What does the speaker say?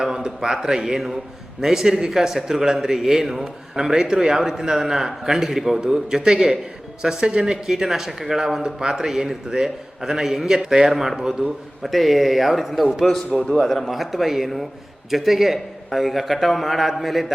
ಒಂದು ಪಾತ್ರ ಏನು, ನೈಸರ್ಗಿಕ ಶತ್ರುಗಳಂದರೆ ಏನು, ನಮ್ಮ ರೈತರು ಯಾವ ರೀತಿಯಿಂದ ಅದನ್ನು ಕಂಡುಹಿಡಿಬಹುದು, ಜೊತೆಗೆ ಸಸ್ಯಜನ್ಯ ಕೀಟನಾಶಕಗಳ ಒಂದು ಪಾತ್ರ ಏನಿರ್ತದೆ, ಅದನ್ನು ಹೆಂಗೆ ತಯಾರು ಮಾಡಬಹುದು ಮತ್ತು ಯಾವ ರೀತಿಯಿಂದ ಉಪಯೋಗಿಸ್ಬೋದು, ಅದರ ಮಹತ್ವ ಏನು, ಜೊತೆಗೆ ಈಗ ಕಟಾವು ಮಾಡಾದಮೇಲೆ.